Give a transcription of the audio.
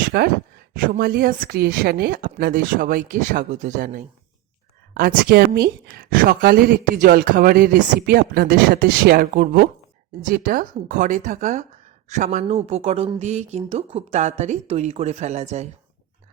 নমস্কার, সোমালিয়াস ক্রিয়েশনে আপনাদের সবাইকে স্বাগত জানাই। আজকে আমি সকালের একটি জলখাবারের রেসিপি আপনাদের সাথে শেয়ার করব, যেটা ঘরে থাকা সামান্য উপকরণ দিয়েই কিন্তু খুব তাড়াতাড়ি তৈরি করে ফেলা যায়।